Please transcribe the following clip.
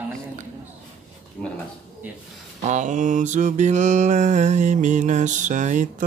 Gimana, Mas? A'udzu billahi minasyaitonir.